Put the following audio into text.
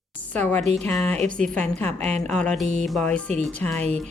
สวัสดีค่ะ FC แฟนคลับแอนอรดี บอยสิริชัย